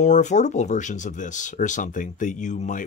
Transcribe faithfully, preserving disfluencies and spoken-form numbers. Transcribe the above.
More affordable versions of this or something that you might